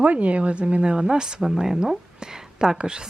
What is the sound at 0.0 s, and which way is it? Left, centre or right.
Speech, right.